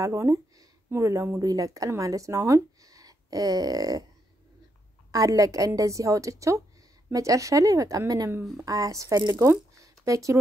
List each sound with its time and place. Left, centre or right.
0.0 s a woman's voice: right
5.1 s a woman's voice: right